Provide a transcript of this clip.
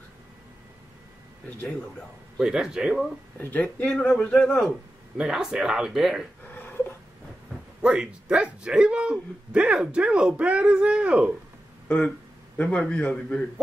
That's J-Lo, dog. Wait, that's J-Lo? That's J. You know that was J-Lo. Nigga, I said Halle Berry. Wait, that's J-Lo? Damn, J-Lo bad as hell. That might be Halle Berry.